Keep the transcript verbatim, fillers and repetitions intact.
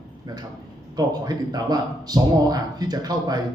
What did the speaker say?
นะครับ ก็ขอให้ติดตามว่าสงอ่างที่จะเข้าไป